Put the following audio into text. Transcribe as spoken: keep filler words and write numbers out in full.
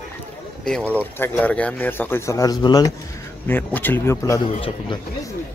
Bemalol taglariga ham narsa qo'ysalaringiz bo'ladi. Ne ochilib yopiladi bu xuddi.